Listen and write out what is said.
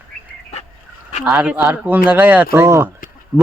আর আর কোন জায়গায় আছে? ও।